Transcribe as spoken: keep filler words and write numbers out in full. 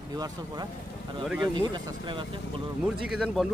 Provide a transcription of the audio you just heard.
ভিউৱাৰ্ছৰ পৰা আৰু গতিকে মোৰ ছাবস্ক্ৰাইব আছে সকলোৰ। মোৰ যিকেইজন বন্ধু।